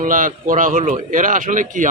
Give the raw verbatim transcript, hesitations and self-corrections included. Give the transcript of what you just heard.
করা হলো, এরা আসলে কি?